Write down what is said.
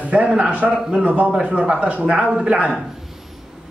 18 من نوفمبر 2014، ونعاود بالعام.